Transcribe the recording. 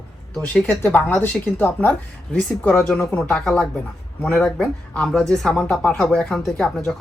তো সেক্ষেত্রে বাংলাদেশে কিন্তু আপনার রিসিভ করার জন্য কোনো টাকা লাগবে না। মনে রাখবেন, আমরা যে সামানটা পাঠাবো এখান থেকে, আপনি যখন